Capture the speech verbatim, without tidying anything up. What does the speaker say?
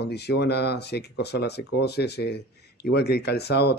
Acondiciona, si hay que coserla se cose, se, igual que el calzado.